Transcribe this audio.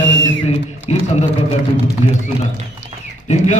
చెప్పి ఈ సందర్భంగా మీకు గుర్తు చేస్తున్నా. ఇంకా.